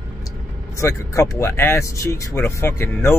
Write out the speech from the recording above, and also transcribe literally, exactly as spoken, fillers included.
It's like a couple of ass cheeks with a fucking nose.